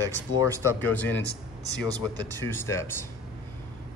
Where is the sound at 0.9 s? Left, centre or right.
Centre.